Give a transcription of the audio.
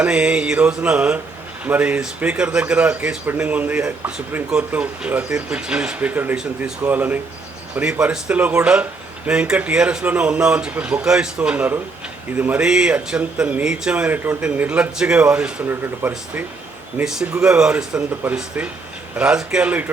కానీ ఈ రోజున మరి స్పీకర్ దగ్గర కేసు పెండింగ్ ఉంది, సుప్రీంకోర్టు తీర్పు ఇచ్చింది స్పీకర్ డెసిషన్ తీసుకోవాలని. మరి ఈ పరిస్థితిలో కూడా మేము ఇంకా టీఆర్ఎస్లోనే ఉన్నామని చెప్పి బుకాయిస్తూ ఉన్నారు. ఇది మరీ అత్యంత నీచమైనటువంటి నిర్లజ్జగా వ్యవహరిస్తున్నటువంటి పరిస్థితి, నిస్సిగ్గుగా వ్యవహరిస్తున్న పరిస్థితి. రాజకీయాల్లో ఇటువంటి